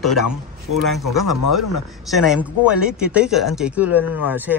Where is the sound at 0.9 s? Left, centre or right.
Centre.